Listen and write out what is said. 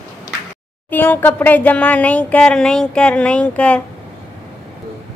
हूँ कपड़े जमा नहीं कर, नहीं कर, नहीं कर।